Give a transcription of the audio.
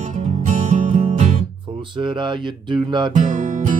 Fool, said I, you do not know.